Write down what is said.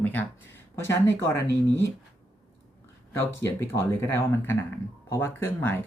ไหมครับ เพราะฉะนั้นในกรณีนี้ เราเขียนไปก่อนเลยก็ได้ว่ามันขนาน เพราะว่าเครื่องหมาย